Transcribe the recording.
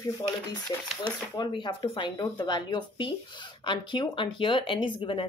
If you follow these steps, first of all we have to find out the value of P and Q, and here N is given